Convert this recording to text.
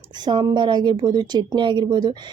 ಸಾಂಬಾರು ಆಗಿರ್ಬೋದು, ಚಟ್ನಿ ಆಗಿರ್ಬೋದು.